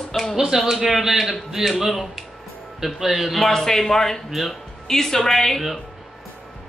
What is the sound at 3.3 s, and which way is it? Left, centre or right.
Speech, centre.